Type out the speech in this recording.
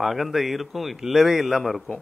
அகந்தை இருக்கும், இல்லவே இல்லாமல் இருக்கும்.